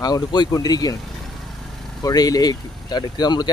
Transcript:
അങ്ങോട്ട് പോയിക്കൊണ്ടിരിക്കുകയാണ് പുഴയിലേക്ക്. തടുക്ക് നമ്മൾ.